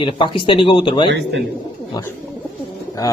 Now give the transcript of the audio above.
এটা পাকিস্তানি কবুতর ভাই? পাকিস্তানি।